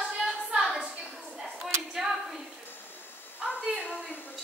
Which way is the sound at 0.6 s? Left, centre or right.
Centre.